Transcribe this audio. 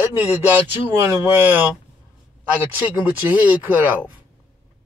That nigga got you running around like a chicken with your head cut off.